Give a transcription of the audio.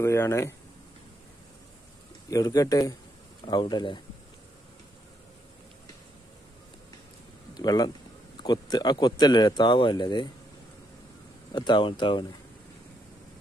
യാണ്. എവിടേക്കട്ടെ? അവിടെ അല്ലേ വെള്ളം കൊത്ത്, ആ കൊത്തല്ലേ, താവല്ലേ അത്, താവാണ് താവാണ്.